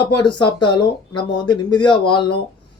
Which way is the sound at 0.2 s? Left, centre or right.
Centre.